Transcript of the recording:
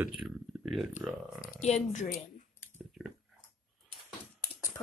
Yegdrion. It's